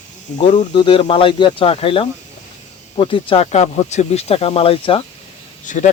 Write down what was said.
গরুর দুধের মালাই দিয়া চা খাইলাম। প্রতি চা কাপ হচ্ছে 20 টাকা মালাই চা। সেটা।